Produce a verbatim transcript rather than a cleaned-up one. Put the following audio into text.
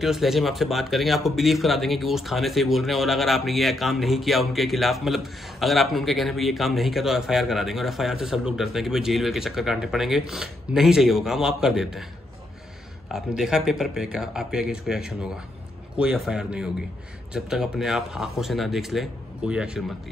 उस लहजे में आपसे बात करेंगे, आपको बिलीव करा देंगे कि वो उस थाने से ही बोल रहे हैं। और अगर आपने ये काम नहीं किया उनके खिलाफ, मतलब अगर आपने उनके कहने पर ये काम नहीं किया तो F I R करा देंगे। और F I R से सब लोग डरते हैं कि भाई जेल वेल के चक्कर काटने पड़ेंगे, नहीं चाहिए वो काम, वो आप कर देते हैं। आपने देखा पेपर पे क्या आपके अगेंस्ट कोई एक्शन होगा? कोई F I R नहीं होगी। जब तक अपने आप आंखों से ना देख लें कोई एक्शन मत लीजिए।